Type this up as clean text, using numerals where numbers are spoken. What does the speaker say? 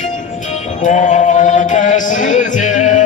我的世界。